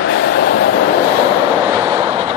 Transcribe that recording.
(no speech)